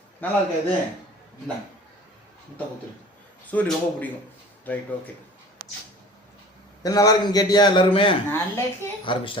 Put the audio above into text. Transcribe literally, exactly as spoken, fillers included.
நல்லா இருக்கா இது? இந்தா முத்தம் கொடுத்துரு. சூரி ரொம்ப பிடிக்கும். Right, okay. என்ன நல்லா இருக்குன்னு கேட்டியா எல்லாருமே? நல்லா இருக்கு. ஆரம்பிச்சிட்டாங்க.